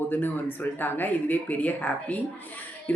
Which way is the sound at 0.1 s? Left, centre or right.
Left.